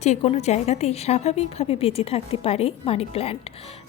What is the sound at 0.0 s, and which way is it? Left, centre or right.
A woman's voice, left.